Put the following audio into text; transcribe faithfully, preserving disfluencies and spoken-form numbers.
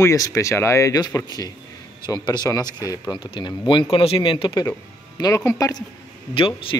Muy especial a ellos porque son personas que de pronto tienen buen conocimiento, pero no lo comparten. Yo sí.